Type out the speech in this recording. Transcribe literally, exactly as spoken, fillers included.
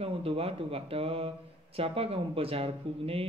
गाउँ दोबाटोबाट चापागाउँ बजार पुग्ने।